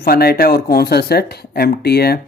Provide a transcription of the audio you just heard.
Infinite है और कौन सा सेट एम्प्टी है।